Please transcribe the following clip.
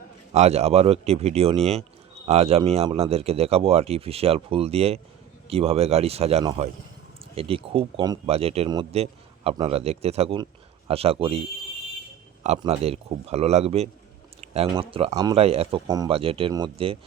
আজ আবারও একটি ভিডিও নিয়ে। আজ আমি আপনাদেরকে দেখাবো আর্টিফিশিয়াল ফুল দিয়ে কিভাবে গাড়ি সাজানো হয়। এটি খুব কম বাজেটের মধ্যে, আপনারা দেখতে থাকুন। আশা করি আপনাদের খুব ভালো লাগবে। একমাত্র আমরাই এত কম বাজেটের মধ্যে।